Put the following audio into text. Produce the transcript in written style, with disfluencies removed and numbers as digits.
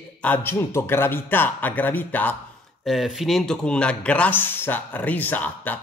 Ha aggiunto gravità a gravità, finendo con una grassa risata.